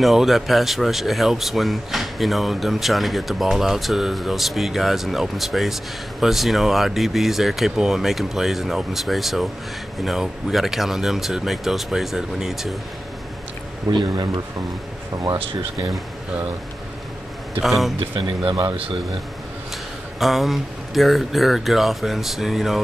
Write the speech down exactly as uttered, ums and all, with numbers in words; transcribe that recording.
You know, that pass rush, it helps when, you know, them trying to get the ball out to those speed guys in the open space. Plus, you know, our D Bs, they're capable of making plays in the open space. So, you know, we gotta count on them to make those plays that we need to. What do you remember from, from last year's game? Uh, defend, um, defending them, obviously. Then. Um, they're, they're a good offense, and, you know,